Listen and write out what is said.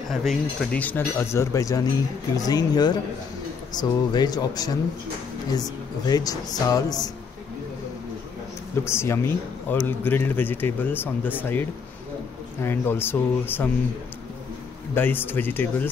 Having traditional Azerbaijani cuisine here. So veg option is veg salz. Looks yummy. All grilled vegetables on the side and also some diced vegetables.